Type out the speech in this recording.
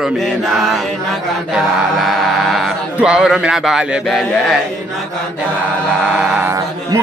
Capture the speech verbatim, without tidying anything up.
Mina ilala tuwa mina bagale bɛ ye ilala.